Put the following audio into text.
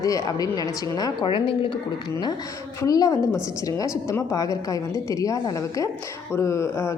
அப்படின்னு நினச்சிங்கன்னா, குழந்தைங்களுக்கு கொடுக்குறீங்கன்னா ஃபுல்லாக வந்து மசிச்சிருங்க. சுத்தமாக பாகற்காய் வந்து தெரியாத அளவுக்கு ஒரு.